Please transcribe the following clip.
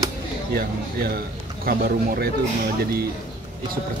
Yang ya kabar rumornya itu malah jadi isu.